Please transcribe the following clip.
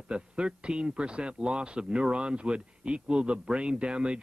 The 13% loss of neurons would equal the brain damage.